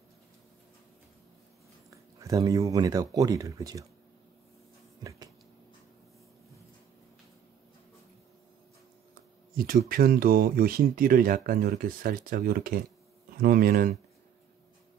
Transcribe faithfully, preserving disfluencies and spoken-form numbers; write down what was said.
그 다음에 이 부분에다가 꼬리를, 그죠? 이렇게. 이쪽 편도 요 흰 띠를 약간 요렇게 살짝 요렇게 해놓으면은.